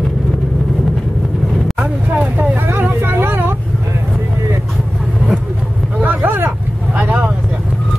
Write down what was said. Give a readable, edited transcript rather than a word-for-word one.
အဲ့ဒါ ရတော့ ရတော့ ရရ အဲ့ဒါပါဆရာ။